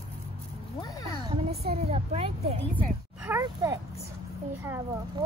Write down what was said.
Wow. I'm gonna set it up right there. These are perfect. We have a whole